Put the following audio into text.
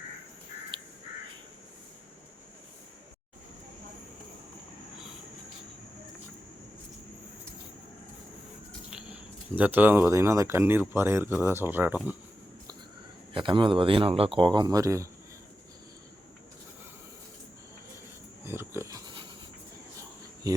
இந்த இடத்துல வந்து பார்த்திங்கன்னா அந்த கண்ணீர் பாறை இருக்கிறதா சொல்கிற இடம். இடமே வந்து பார்த்திங்கன்னா நல்லா குகை மாதிரி இருக்குது.